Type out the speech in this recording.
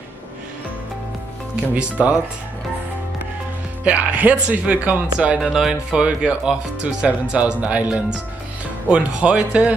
Can we start? Ja, herzlich willkommen zu einer neuen Folge Off to 7000 Islands. Und heute